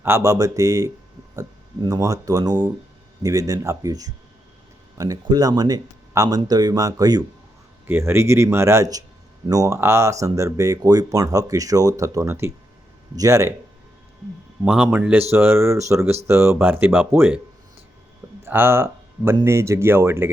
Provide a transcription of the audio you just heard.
આ બાબતે મહત્ત્વનું નિવેદન આપ્યું છે અને ખુલ્લા મને આ મંતવ્યમાં કહ્યું કે હરિગીરી મહારાજનો આ સંદર્ભે કોઈ પણ હક હિસ્સો થતો નથી. જ્યારે મહામંડલેશ્વર સ્વર્ગસ્થ ભારતી બાપુએ આ બંને જગ્યાઓ એટલે કે